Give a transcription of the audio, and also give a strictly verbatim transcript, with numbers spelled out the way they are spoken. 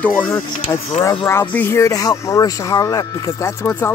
Adore her, and forever I'll be here to help Marisha Harlett, because that's what it's all.